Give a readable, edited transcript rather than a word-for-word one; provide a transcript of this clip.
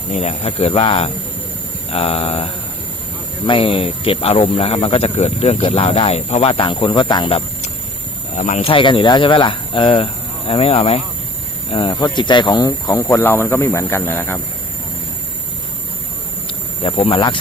นี่แหละ ถ้าเกิดว่า ไม่เก็บอารมณ์นะครับ มันก็จะเกิดเรื่องเกิดราวได้ เพราะว่าต่างคนก็ต่างแบบ หมั่นไส้กันอยู่แล้วใช่ไหมล่ะ เออ เอาไหม เอาไหม เออ เพราะจิตใจของคนเรามันก็ไม่เหมือนกันนะครับ แต่ผมมารัก